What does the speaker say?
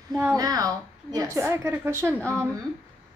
Now, yes. I got a question.